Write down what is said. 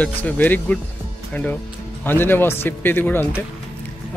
That's very good. And Anjaneya Vastu చెప్పేది కూడా అంతే.